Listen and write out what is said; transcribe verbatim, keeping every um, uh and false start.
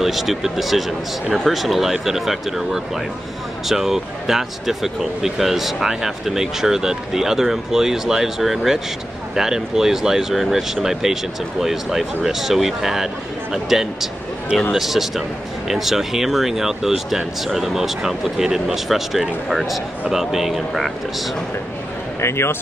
Really stupid decisions in her personal life that affected her work life. So that's difficult because I have to make sure that the other employees' lives are enriched, that employee's lives are enriched, and my patient's employees' lives are enriched. So we've had a dent in the system. And so hammering out those dents are the most complicated and most frustrating parts about being in practice. Okay. And you also